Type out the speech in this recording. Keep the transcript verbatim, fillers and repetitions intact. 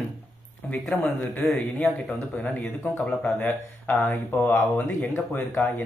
விக்ரம் வந்துட்டு இனியா கிட்ட வந்து பார்த்தீங்கன்னா நீ எதுக்கும் கவலைப்படாத, இப்போ அவ வந்து எங்க போயிருக்கா,